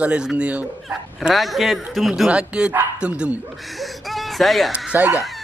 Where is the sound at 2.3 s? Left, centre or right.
Centre.